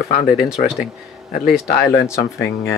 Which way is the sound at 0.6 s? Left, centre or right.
Centre.